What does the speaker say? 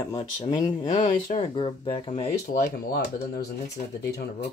Much. I mean, you know, he's starting to grow back. I mean, I used to like him a lot, but then there was an incident at the Daytona Rope.